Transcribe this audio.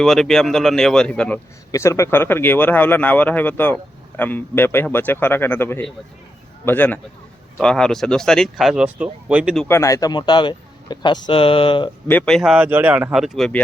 વર બી આમ દોલો ને એ વર બી. કિશોરભાઈ, ખરેખર ગેવર હાવલા ને આવર હાવે તો એમ બે પૈસા બચે ખરા કે ને? તો પછી બચે ને તો સારું છે દોસ્તાર. જ ખાસ વસ્તુ, કોઈ બી દુકાન આયતા મોટા આવે તો ખાસ બે પૈસા જડે અને સારું જ કોઈ બી.